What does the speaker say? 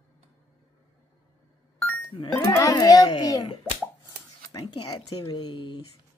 I help you. Thinking activities.